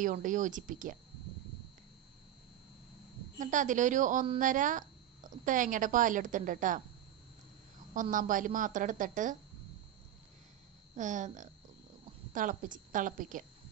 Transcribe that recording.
കൊണ്ട് യോജിപ്പിക്കുക. എന്നിട്ട് അതിലൊരു 1.5 തേങ്ങയുടെ പാലെടുത്തിട്ടുണ്ട് കേട്ടോ. ഒന്നാം പാൽ മാത്രം എടുത്തിട്ട് തിളപ്പിക്കുക.